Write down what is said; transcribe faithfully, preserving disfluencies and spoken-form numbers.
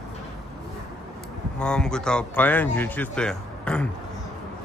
Mamă, cât au paia în ce.